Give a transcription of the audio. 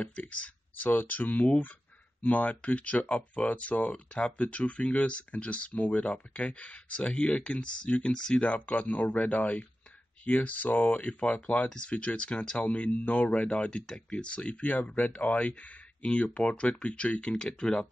Fix. So to move my picture upward, so tap with two fingers and just move it up. Okay, so here you can see that I've got no red eye here. So if I apply this feature, it's going to tell me no red eye detected. So if you have red eye in your portrait picture, you can get rid of.